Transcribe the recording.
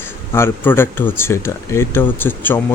আর product হচ্ছে এটা হচ্ছে।